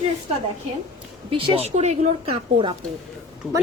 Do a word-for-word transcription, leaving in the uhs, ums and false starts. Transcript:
ড্রেসটা দেখেন, বিশেষ করে এগুলোর কাপড় আপু।